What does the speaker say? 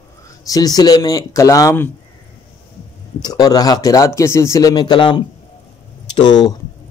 सिलसिले में कलाम और रहा क़िरात के सिलसिले में कलाम, तो।